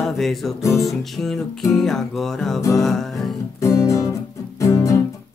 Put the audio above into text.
Vez eu tô sentindo que agora vai.